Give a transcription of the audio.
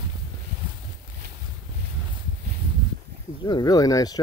He's doing a really nice job.